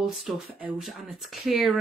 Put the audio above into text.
Stuff out, and it's clearing.